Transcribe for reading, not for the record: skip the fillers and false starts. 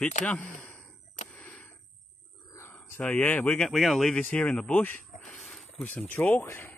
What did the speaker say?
Picture. So yeah, we're going to leave this here in the bush with some chalk.